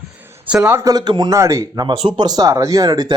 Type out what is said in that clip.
சில நாட்களுக்கு முன்னாடி நம்ம சூப்பர் ஸ்டார் ரஜினிகாந்த் நடித்த